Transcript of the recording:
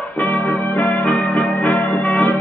(no speech)